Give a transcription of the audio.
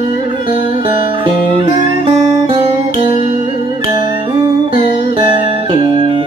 (no speech)